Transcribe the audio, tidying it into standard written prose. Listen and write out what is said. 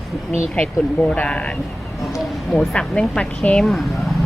มีไข่ตุ๋นโบราณ หมูสับนึ่งปลาเค็ม